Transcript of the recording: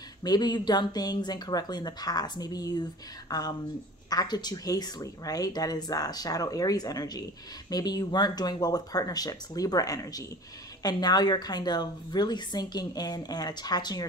Maybe you've done things incorrectly in the past. Maybe you've acted too hastily, right? That is shadow Aries energy. Maybe you weren't doing well with partnerships, Libra energy. And now you're kind of really sinking in and attaching